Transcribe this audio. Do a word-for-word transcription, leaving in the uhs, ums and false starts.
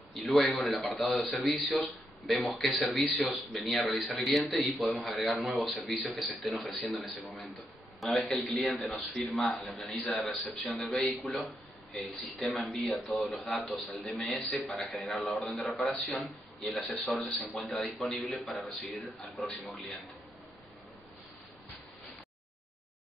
Y luego en el apartado de servicios vemos qué servicios venía a realizar el cliente y podemos agregar nuevos servicios que se estén ofreciendo en ese momento. Una vez que el cliente nos firma la planilla de recepción del vehículo, el sistema envía todos los datos al D M S para generar la orden de reparación y el asesor ya se encuentra disponible para recibir al próximo cliente.